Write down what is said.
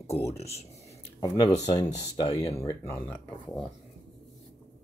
Gorgeous. I've never seen Stallion written on that before.